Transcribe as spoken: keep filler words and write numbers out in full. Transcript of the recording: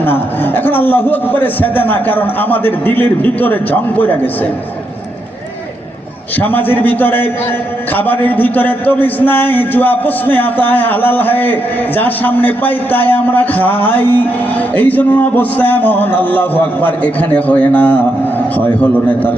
না। এখন আল্লাহু আকবারে সেদে না, কারণ আমাদের দিলের ভিতরে জং পড়ে গেছে। সমাজের ভিতরে, খাবারের ভিতরে তমিজ নাই, জুয়া পোসমে আতা হয় হালাল হয়, যা সামনে পাই তাই আমরা খাই। এই জন্য অবস্থা এমন, আল্লাহু আকবার এখানে হয় না, হয় হলো নেতার।